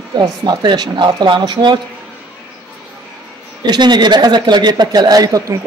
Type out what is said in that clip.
az már teljesen általános volt. És lényegében ezekkel a gépekkel eljutottunk.